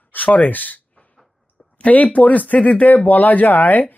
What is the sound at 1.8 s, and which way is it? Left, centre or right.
Speech, left.